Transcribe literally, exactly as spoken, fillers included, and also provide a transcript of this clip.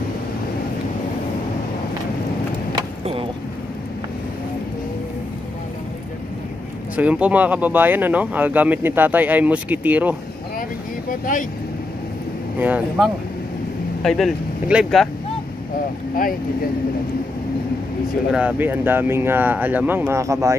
Oh. So yun po mga kababayan, ano, uh, gamit ni tatay ay moskitero. Maraming ipon tay. Yan. Alamang. Idol, nag-live ka? Oh, ay, So grabe, ang daming uh, alamang mga kabayan.